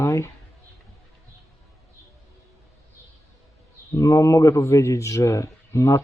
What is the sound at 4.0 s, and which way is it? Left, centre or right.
Speech, left.